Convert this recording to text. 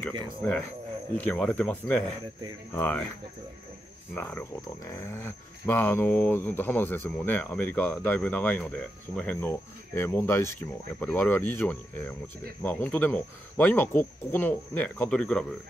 やってますね。意見割れてますね。割れているということだと。なるほどね。まあ本当浜田先生もね、アメリカだいぶ長いので、その辺の問題意識もやっぱり我々以上にお持ちで、まあ本当でも、まあ今ここのね、カントリークラブ。